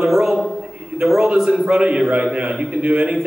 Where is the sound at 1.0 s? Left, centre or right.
Centre.